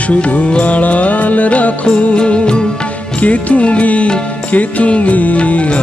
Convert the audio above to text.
শুধু আড়াল রাখো, কে তুমি, কে তুমি?